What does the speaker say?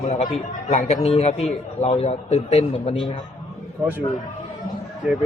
แล้วครับพี่หลังจากนี้ครับพี่เราจะตื่นเต้นเหมือนวันนี้ไหมครับ Coach you.